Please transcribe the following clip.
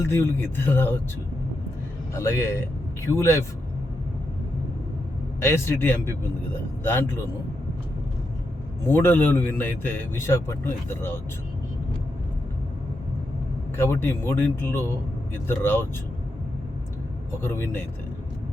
మాల్దీవులకి ఇద్దరు రావచ్చు. అలాగే queue life ISDT MPP ఉంది కదా, దాంట్లోనూ మూడో లెవెల్ విన్ అయితే విశాఖపట్నం ఇద్దరు రావచ్చు. కాబట్టి ఈ మూడింట్లో ఇద్దరు రావచ్చు, ఒకరు విన్ అయితే.